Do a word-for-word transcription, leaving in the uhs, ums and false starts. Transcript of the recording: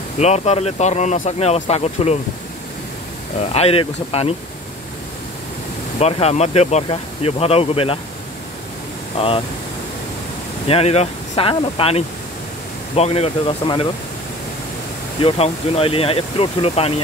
लहरतरले तर्न नसक्ने अवस्थाको ठुलो आइरहेको छ पानी। बर्खा, मध्य बर्खा, यो भदौको बेला यहाँनिर सानो पानी बग्ने गर्थ्यो दर्शक महानुभाव। यो ठाउँ जुन अहिले यहाँ यत्रो ठुलो पानी।